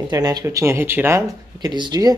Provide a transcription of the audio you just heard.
Internet que eu tinha retirado aqueles dias.